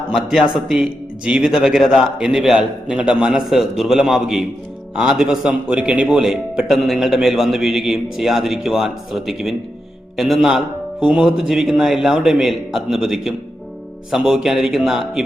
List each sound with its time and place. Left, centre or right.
0.1 s a man's voice: centre
11.0 s a man's voice: centre